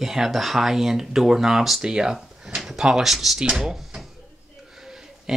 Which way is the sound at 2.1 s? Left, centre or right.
Centre.